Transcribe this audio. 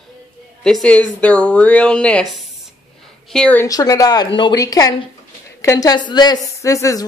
This is the realness here in Trinidad. Nobody can contest this. This is